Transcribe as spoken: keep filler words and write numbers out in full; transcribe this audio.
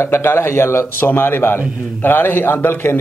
Dhaqaalaha yaalla Soomaali baa leh, dhaqaalihii aan dalkeena.